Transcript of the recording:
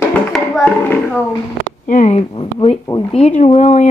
Home. Yeah, we beat William.